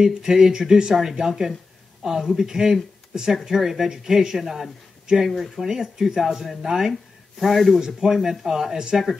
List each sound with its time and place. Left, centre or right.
0.0 s speech: centre
7.8 s speech: centre